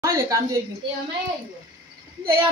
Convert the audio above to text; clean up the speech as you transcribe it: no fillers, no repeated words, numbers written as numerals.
Mama de kam de gi. Mama ya yo. Nde ya.